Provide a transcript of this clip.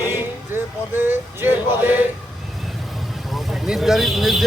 যে পদে নির্ধারিত।